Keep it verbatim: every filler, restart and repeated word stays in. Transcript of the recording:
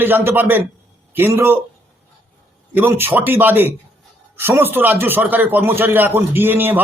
জানতে পারবেন, কেন্দ্র এবং ছটি বাদে সমস্ত রাজ্য সরকারের কর্মচারীরা এখন ডিএ নিয়ে।